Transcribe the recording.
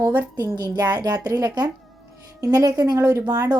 Over thinking, രാത്രിയിലൊക്കെ, ഇന്നലെയൊക്കെ നിങ്ങൾ ഒരുപാട്.